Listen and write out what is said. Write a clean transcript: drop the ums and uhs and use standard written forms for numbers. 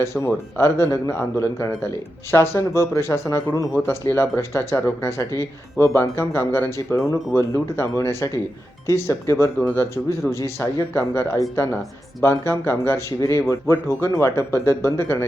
समोर अर्धनग्न आंदोलन करण्यात आले. शासन व प्रशासनाकडून होत असलेला भ्रष्टाचार रोखण्यासाठी व बांधकाम कामगारांची पिळवणूक व लूट थांबवण्यासाठी 30 सप्टेंबर 2024 रोजी सहाय्यक कामगार आयुक्तांना बांधकाम कामगार शिबिरे व ठोकन वाटप पद्धत बंद करण्याची.